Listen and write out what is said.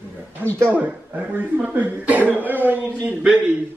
What are you doing? I don't want you to see my piggy. I don't want you to see biggies.